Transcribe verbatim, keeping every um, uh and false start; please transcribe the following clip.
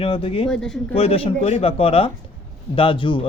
অর্থ কি? পরিদর্শন করা। পরিদর্শন করি বা করা। The zoo.